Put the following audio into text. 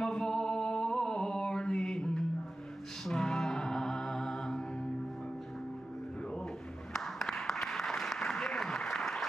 Mo mhóirnín slán.